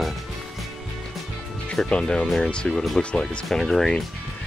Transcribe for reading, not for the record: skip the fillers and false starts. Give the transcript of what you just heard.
Check on down there and see what it looks like. It's kind of green.